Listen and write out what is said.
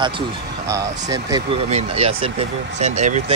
Have to sandpaper. I mean, yeah, sandpaper, sand everything.